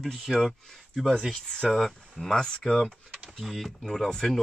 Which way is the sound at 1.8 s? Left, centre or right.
Centre.